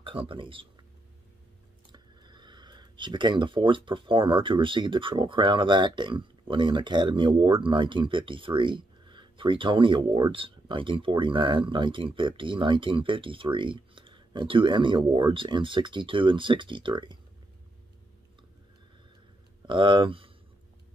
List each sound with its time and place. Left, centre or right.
0.0 s speech: centre
1.9 s speech: centre
19.7 s speech: centre